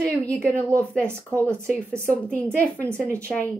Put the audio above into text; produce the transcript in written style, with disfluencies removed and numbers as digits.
You're going to love this colour too for something different and a change.